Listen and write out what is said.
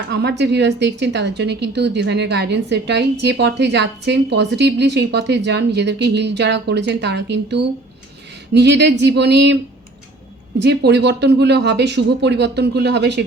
আমার যে ভিউয়ার্স দেখছেন তাদের জন্য কিন্তু ডিভাইনের গাইডেন্স এটাই, যে পথে যাচ্ছেন পজিটিভলি সেই পথে যান। নিজেদেরকে হিল যারা করেছেন তারা কিন্তু নিজেদের জীবনে যে পরিবর্তনগুলো হবে, শুভ পরিবর্তনগুলো হবে।